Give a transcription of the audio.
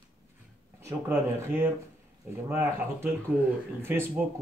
شكرا يا خير. يا جماعة هحط لكم الفيسبوك.